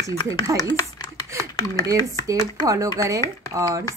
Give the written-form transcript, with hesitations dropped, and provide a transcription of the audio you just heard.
चीज़ है गाइस। मेरे step follow करें और।